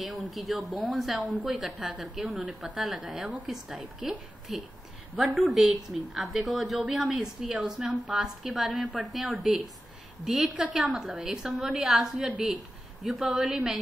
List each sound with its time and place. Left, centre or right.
0.0 s a woman's voice: centre
1.3 s a woman's voice: centre
1.6 s a woman's voice: centre
2.4 s a woman's voice: centre
5.2 s a woman's voice: centre
12.3 s a woman's voice: centre
13.0 s a woman's voice: centre